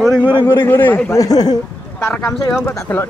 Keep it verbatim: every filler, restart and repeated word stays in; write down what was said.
Guring guring guring guring. Tak rekam sih yo, engko tak delok.